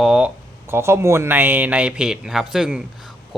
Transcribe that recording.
ขอข้อมูลในเพจนะครับ ซึ่ง